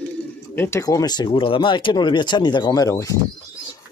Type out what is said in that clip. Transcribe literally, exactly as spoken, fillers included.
Este come seguro. Además, es que no le voy a echar ni de comer hoy.